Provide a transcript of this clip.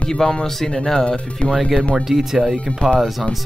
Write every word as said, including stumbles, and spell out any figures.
You've almost seen enough. If you want to get more detail, you can pause on